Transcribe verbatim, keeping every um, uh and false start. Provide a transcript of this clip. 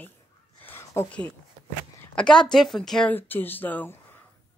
Okay. I got different characters though.